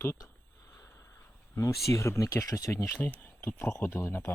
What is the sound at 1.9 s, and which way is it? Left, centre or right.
Speech, left.